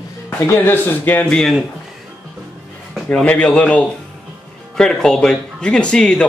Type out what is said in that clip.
Again, this is again being, you know, maybe a little critical, but you can see the